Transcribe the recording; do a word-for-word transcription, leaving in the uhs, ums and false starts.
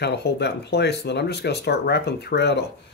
Kind of hold that in place. And then I'm just gonna start wrapping thread.